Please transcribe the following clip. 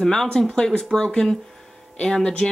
The mounting plate was broken, and the